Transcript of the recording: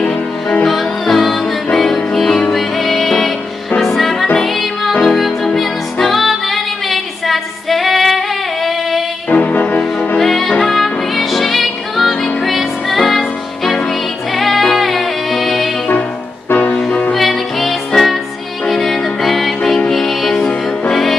All along the Milky Way. I signed my name on the rooftop in the snow, then he made decide to stay. Well, I wish it could be Christmas every day. When the kids start singing and the band begins to play.